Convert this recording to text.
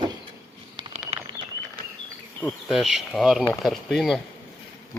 Тут теж гарна картина.